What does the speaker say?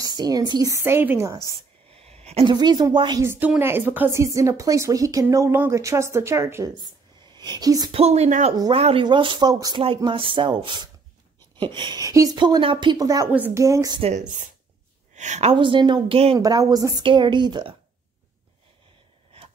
Sins. He's saving us. And the reason why he's doing that is because he's in a place where he can no longer trust the churches. He's pulling out rowdy, rough folks like myself. He's pulling out people that was gangsters. I wasn't in no gang, but I wasn't scared either.